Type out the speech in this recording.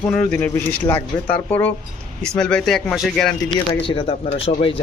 15 দিনের বেশি লাগবে। তারপরও ইসমাইল ভাই তো 1 মাসের গ্যারান্টি দিয়ে থাকে, সেটা তো আপনারা সবাই।